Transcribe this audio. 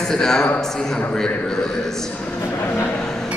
It out and see how great it really is.